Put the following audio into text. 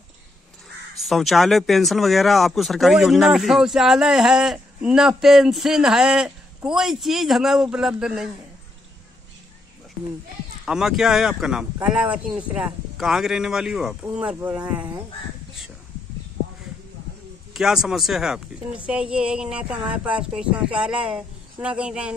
शौचालय, पेंशन वगैरह आपको सरकारी योजना मिली? शौचालय है न पेंशन है, कोई चीज हमें उपलब्ध नहीं है। अम्मा, क्या है आपका नाम? कलावती मिश्रा। कहाँ के रहने वाली हो आप? उमरपुर है। अच्छा, क्या समस्या है आपकी? समस्या ये है कि ना तो हमारे पास कोई शौचालय है, ना कहीं रहने।